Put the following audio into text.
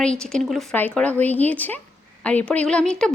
এই চিকেনগুলো ফ্রাই করা হয়ে গিয়েছে। আর এরপর এগুলো আমি একটা